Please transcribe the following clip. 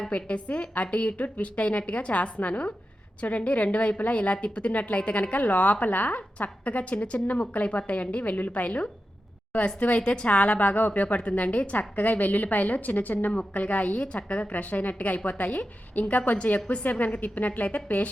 పెట్టేసి అటు ఇటు ట్విస్ట్ అయినట్టుగా చేస్తున్నాను. చూడండి, రెండు వైపులా ఇలా తిప్పుతున్నట్లయితే కనుక లోపల చక్కగా చిన్న చిన్న ముక్కలు అయిపోతాయండి వెల్లుల్లిపాయలు. వస్తువు అయితే చాలా బాగా ఉపయోగపడుతుందండి. చక్కగా వెల్లుల్లిపాయలు చిన్న చిన్న ముక్కలుగా అయ్యి చక్కగా క్రష్ అయినట్టుగా అయిపోతాయి. ఇంకా కొంచెం ఎక్కువసేపు కనుక తిప్పినట్లయితే పేస్ట్.